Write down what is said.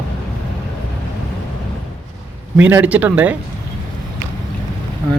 മീൻ അടിച്ചിട്ടുണ്ടേ.